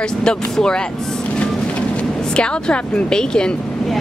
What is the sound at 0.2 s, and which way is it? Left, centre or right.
Speech, left.